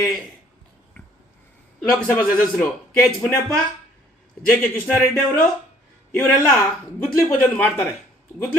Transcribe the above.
ಲೋಕಸಭಾ ಸದಸ್ಯರು KH Muniyappa, JK Krishnareddy ಅವರು, ಇವರೆಲ್ಲ ಗುದ್ಲಿ ಪೂಜೆಯನ್ನು ಮಾಡ್ತಾರೆ. ಗುದ್ಲಿ.